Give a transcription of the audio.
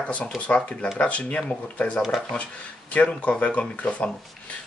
Są to słuchawki dla graczy, nie mogło tutaj zabraknąć kierunkowego mikrofonu.